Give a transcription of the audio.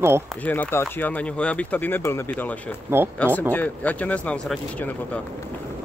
No. Že je natáčí a na něho, já bych tady nebyl, nebýt Aleše. No, Já tě neznám z Hradiště nebo tak.